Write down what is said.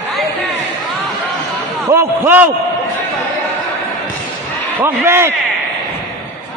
Hook, hook! Hook back!